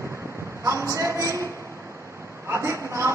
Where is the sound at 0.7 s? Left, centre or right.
Right.